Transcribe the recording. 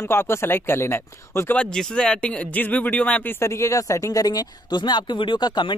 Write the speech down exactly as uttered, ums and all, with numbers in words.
को आपको सेलेक्ट कर लेना है। उसके बाद जिस सेटिंग जिस भी वीडियो में आप इस तरीके का सेटिंग करेंगे तो उसमें आपके वीडियो का कमेंट।